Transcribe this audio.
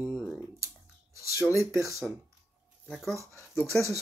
sur les personnes. D'accord? Donc ça, ce